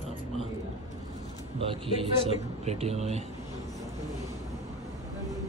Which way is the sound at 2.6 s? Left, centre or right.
Centre.